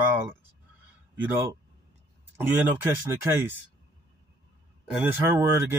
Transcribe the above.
Violence. You know, you end up catching the case. And it's her word against.